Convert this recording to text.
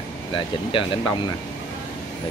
Là chỉnh cho đánh bông nè.